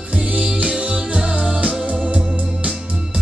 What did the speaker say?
Clean, you know.